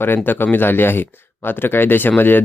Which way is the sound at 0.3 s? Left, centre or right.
Left.